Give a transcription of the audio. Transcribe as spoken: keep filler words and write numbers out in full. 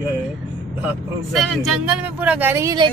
जंगल में पूरा गाड़ी ही ले।